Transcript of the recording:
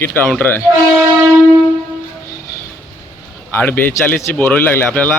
Ticket counter आहे. 8:42ची बोरिवली लागली आपल्याला.